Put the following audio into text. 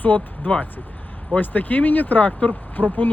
20. Ось такий міні-трактор пропоную.